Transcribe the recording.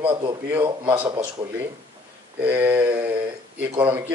Το οποίο μας απασχολεί. Η οικονομική